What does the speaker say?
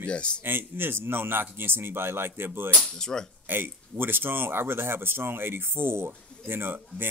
Yes. And there's no knock against anybody like that, but that's right. Hey, with a strong, I'd rather have a strong 84 than a